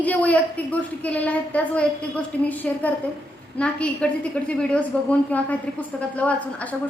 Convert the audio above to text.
जे वैयक्तिक गोष्टी केलेल्या आहेत त्याच वैयक्तिक गोष्टी मी शेअर करते, ना की इकडचे तिकडचे व्हिडिओज बघून किंवा काहीतरी पुस्तकातलं वाचून अशा गोष्टी.